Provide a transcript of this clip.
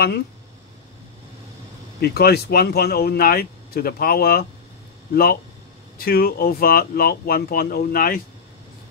Because it's 1.09 to the power log 2 over log 1.09.